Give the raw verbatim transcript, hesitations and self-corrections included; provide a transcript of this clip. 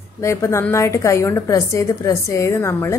ഇപ്പം നന്നായിട്ട് കൈകൊണ്ട് പ്രസ് ചെയ്ത് പ്രസ് ചെയ്ത് നമ്മൾ